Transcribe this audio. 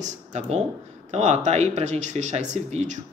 Tá bom? Então, ó, tá aí pra gente fechar esse vídeo.